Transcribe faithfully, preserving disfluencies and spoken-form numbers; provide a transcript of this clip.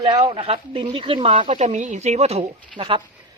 แล้วนะครับ ดินที่ขึ้นมาก็จะมีอินทรีย์วัตถุนะครับ